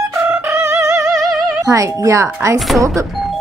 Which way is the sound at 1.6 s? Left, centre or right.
Right.